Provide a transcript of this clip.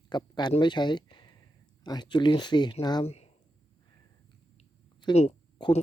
กับการไม่ใช้ จุลินทรีย์นะครับ ซึ่งคุณ